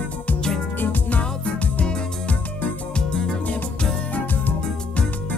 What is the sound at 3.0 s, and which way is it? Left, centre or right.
Music, centre.